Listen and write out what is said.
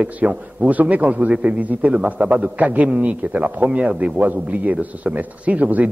Vous vous souvenez quand je vous ai fait visiter le mastaba de Kagemni, qui était la première des voies oubliées de ce semestre-ci, je vous ai